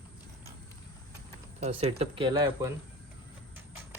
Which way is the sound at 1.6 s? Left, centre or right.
Centre.